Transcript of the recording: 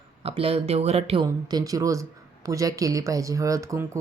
आपल्या देवघरात ठेवून त्यांची रोज पूजा केली पाहिजे. हळद कुंकू.